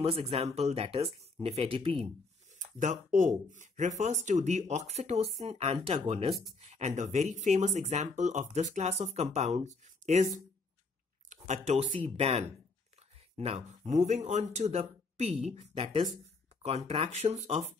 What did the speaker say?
Example, that is nifedipine. The O refers to the oxytocin antagonists, and the very famous example of this class of compounds is atosiban. Now, moving on to the P, that is contractions of